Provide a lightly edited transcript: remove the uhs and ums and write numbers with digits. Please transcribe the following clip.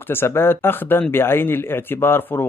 المكتسبات، أخذا بعين الاعتبار.